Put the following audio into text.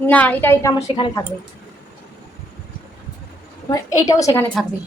না, এটা আমার সেখানে থাকবে, মানে এইটাও সেখানে থাকবে।